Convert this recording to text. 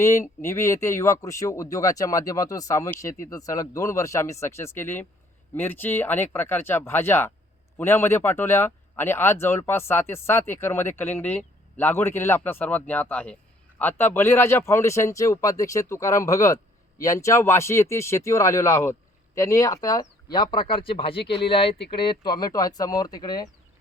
मी निवी येथे युवा कृषी उद्योगाच्या माध्यमातून सामूहिक शेतीचं सलग 2 वर्ष आम्ही सक्सेस केली. मिरची, अनेक प्रकारच्या भाज्या पुण्यामध्ये पाठवल्या आणि आज जवळपास 6 ते 7 एकरमध्ये कलिंगडी लागवड केलेली आपल्या सर्वात ज्ञात आहे. आता बळीराजा फाउंडेशनचे उपाध्यक्ष तुकाराम भगत यांच्या वाशी येथील शेतीवर आलेलो आहोत. त्यांनी आता या प्रकारची भाजी केलेली आहे. तिकडे टोमॅटो आहेत समोर तिकडे.